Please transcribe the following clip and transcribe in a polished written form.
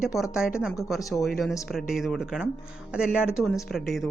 ഇതിന്റെ പുറത്തായിട്ട് നമുക്ക് കുറച്ച് ഓയിലൊന്ന് സ്പ്രെഡ് ചെയ്ത് കൊടുക്കണം. അതെല്ലായിടത്തും ഒന്ന് സ്പ്രെഡ് ചെയ്ത്.